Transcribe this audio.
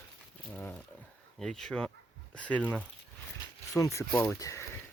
Якщо сильно сонце палить,